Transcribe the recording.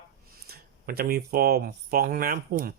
มันจะมีโฟมฟองน้ำหุ้ม